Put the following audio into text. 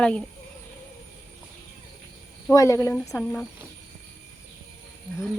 ಒಲೆಗಳು ಸಣ್ಣ.